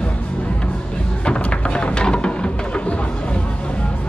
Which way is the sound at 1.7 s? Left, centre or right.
Left.